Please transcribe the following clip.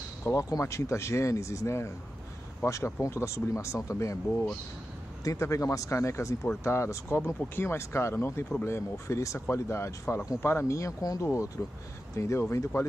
Coloca uma tinta Gênesis, né? Eu acho que a ponta da sublimação também é boa. Tenta pegar umas canecas importadas, cobra um pouquinho mais caro, não tem problema, ofereça qualidade. Fala, compara a minha com a do outro, entendeu? Eu vendo qualidade.